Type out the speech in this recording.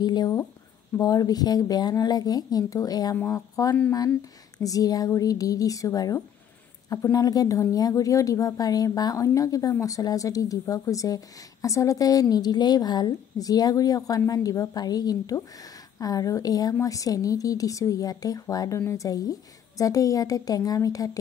দিলেও বৰ বিশেষ বেয়া নালাগে, কিন্তু এয়া মই অকণমান জিৰা গুড়ি দি দিছোঁ বাৰু। আপোনালোকে ধনিয়া গুড়িও দিব পাৰে বা অন্য কিবা মছলা যদি দিব খোজে, আচলতে নিদিলেই ভাল, জিৰা গুড়ি অকণমান দিব পাৰি কিন্তু। আৰু এয়া মই চেনি দি দিছোঁ ইয়াতে সোৱাদ অনুযায়ী, যাতে ইয়াতে টেঙা মিঠা।